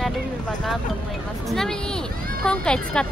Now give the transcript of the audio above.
なれればなと思います。ちなみに今回使っ